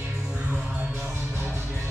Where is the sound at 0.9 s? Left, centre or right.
Right.